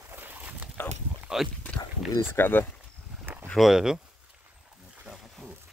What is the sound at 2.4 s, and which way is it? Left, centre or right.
Speech, left.